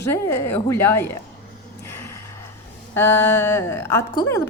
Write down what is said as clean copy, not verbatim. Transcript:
Вже гуляє. А коли